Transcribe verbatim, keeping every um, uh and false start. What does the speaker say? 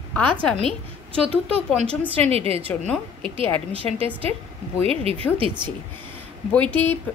আজ আমি চতুর্থ ও পঞ্চম শ্রেণীর জন্য একটি অ্যাডমিশন টেস্টের বইয়ের রিভিউ দিচ্ছি। বইটি।